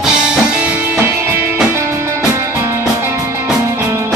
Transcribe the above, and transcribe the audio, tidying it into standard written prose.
(no speech)